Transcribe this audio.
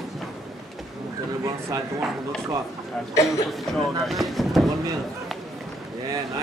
Turn the one side, come on, don't stop. That's beautiful control, guys. 1 minute. Yeah, nice.